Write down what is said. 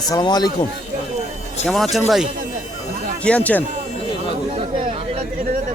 আসসালামু আলাইকুম, কেমন আছেন ভাই? কি আনছেন?